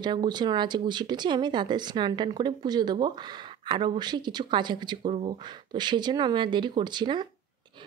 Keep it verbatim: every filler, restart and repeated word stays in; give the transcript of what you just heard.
এটা গুছানোর আছে গুছিয়ে টুছিয়ে আমি তাতে স্নান টান করে পুজো দেবো, আর অবশ্যই কিছু কাচাকুচি করবো। তো সেই জন্য আমি আর দেরি করছি না।